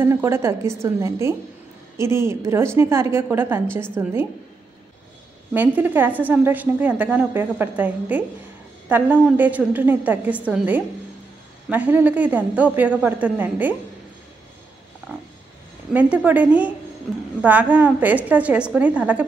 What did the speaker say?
కూడా తగ్గిస్తుందండి. ఇది విరోచనకారిగా కూడా పనిచేస్తుంది. మెంతులు కేశ సంరక్షణకు ఎంతగానో ఉపయోగపడతాయండి. తలలో ఉండే చుండ్రుని తగ్గిస్తుంది. మహిళలకు ఇది ఎంతో ఉపయోగపడుతుందండి. మెంతి పొడిని బాగా పేస్ట్లా చేసుకుని తలకి.